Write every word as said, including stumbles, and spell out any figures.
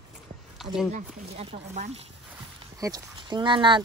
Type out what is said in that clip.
Adi na, hindi atong uban. Tingnan natin.